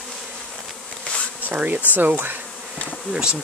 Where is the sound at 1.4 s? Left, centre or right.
Right.